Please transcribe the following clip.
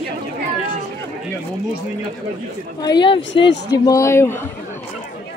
Не, ну нужно не отходить. А я все снимаю.